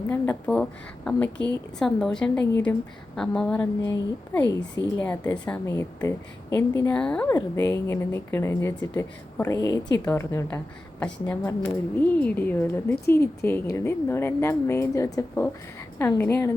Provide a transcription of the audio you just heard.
കണ്ടപ്പോൾ അമ്മയ്ക്ക് സന്തോഷമുണ്ടെങ്കിലും അമ്മ പറഞ്ഞ് ഈ പൈസ ഇല്ലാത്ത സമയത്ത് എന്തിനാ വെറുതെ ഇങ്ങനെ നിൽക്കണമെന്ന് വെച്ചിട്ട് കുറേ ചീത്ത പറഞ്ഞു കേട്ടോ. പക്ഷെ ഞാൻ പറഞ്ഞു ഒരു വീഡിയോയിലൊന്ന് ചിരിച്ചെങ്കിലും നിന്നോട് എന്റെ അമ്മയും ചോദിച്ചപ്പോൾ അങ്ങനെയാണ്.